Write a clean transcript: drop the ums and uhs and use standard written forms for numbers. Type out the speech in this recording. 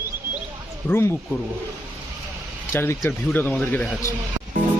Room book করব। চারিদিককার ভিউটা তোমাদেরকে দেখাচ্ছি।